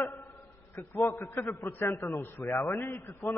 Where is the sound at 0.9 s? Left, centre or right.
Left.